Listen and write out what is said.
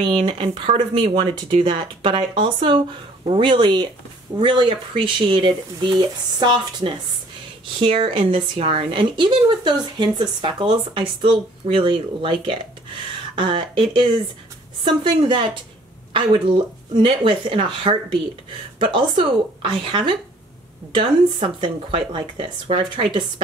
And part of me wanted to do that, but I also really, really appreciated the softness here in this yarn. And even with those hints of speckles, I still really like it. It is something that I would knit with in a heartbeat, but also I haven't done something quite like this where I've tried to